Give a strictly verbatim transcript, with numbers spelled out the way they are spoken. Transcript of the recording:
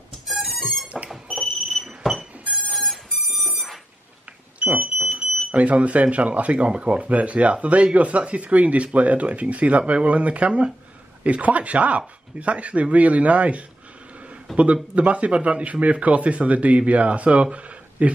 Oh. And it's on the same channel. I think, oh my god, virtually are. So there you go. So that's your screen display. I don't know if you can see that very well in the camera. It's quite sharp. It's actually really nice. But the, the massive advantage for me, of course, is the D V R. So if